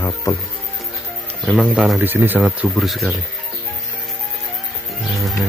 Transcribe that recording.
Apel. Memang tanah di sini sangat subur sekali. Nah,